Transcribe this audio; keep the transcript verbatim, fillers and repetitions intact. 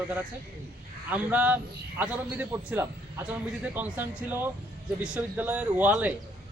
দরকার আছে। আমরা আচরণবিধি পড়ছিলাম, আচরণবিধিতে কনসার্ন ছিল যে বিশ্ববিদ্যালয়ের ওয়ালে।